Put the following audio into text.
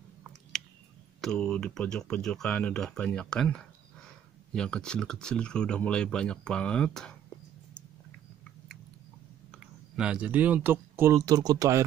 Tuh di pojok-pojokan udah banyak kan. Yang kecil-kecil juga udah mulai banyak banget. Nah, jadi untuk kultur kutu air